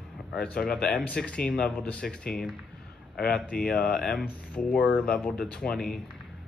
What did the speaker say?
All right, so I got the M16 level to 16. I got the M4 level to 20.